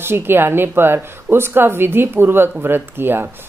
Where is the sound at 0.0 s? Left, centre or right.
Right.